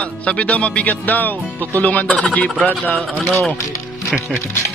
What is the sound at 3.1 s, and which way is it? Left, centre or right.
Speech, centre.